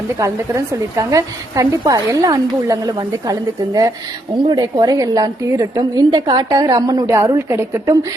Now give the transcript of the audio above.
வந்து கலந்துக்கிறேன்னு சொல்லியிருக்காங்க. கண்டிப்பா எல்லா அன்பு உள்ளங்களும் வந்து கலந்துக்குங்க. உங்களுடைய குறைகள்லாம் தீரட்டும். இந்த காட்டாகர அம்மனுடைய அருள் கிடைக்கட்டும்.